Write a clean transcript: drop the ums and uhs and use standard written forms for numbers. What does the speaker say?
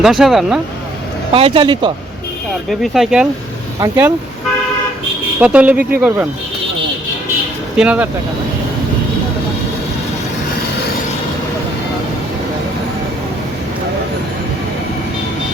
10,000 না? পায়ে চালিত। আর baby cycle uncle কত হলে বিক্রি করবেন? 3,000 টাকা না?